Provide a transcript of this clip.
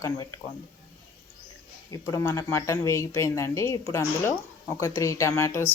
పక్కన పెట్టుకోండి. ఇప్పుడు మనకు మటన్ వేగిపోయిందండి. ఇప్పుడు అందులో ఒక 3 టమాటోస్.